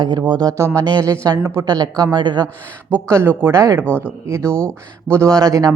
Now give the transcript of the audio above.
ಆಗಿರ್ಬೋದು ಅಥವಾ ಮನೆಯಲ್ಲಿ ಸಣ್ಣ ಪುಟ್ಟ ಲೆಕ್ಕ ಮಾಡಿರೋ ಬುಕ್ಕಲ್ಲೂ ಕೂಡ ಇಡ್ಬೋದು. ಇದು ಬುಧವಾರ ದಿನ.